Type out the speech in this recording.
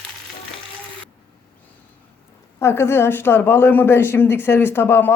Arkadaşlar balığımı ben şimdi servis tabağıma